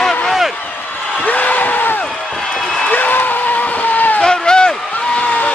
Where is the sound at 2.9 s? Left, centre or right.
Left.